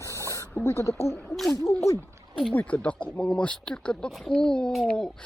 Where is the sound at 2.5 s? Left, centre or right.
Centre.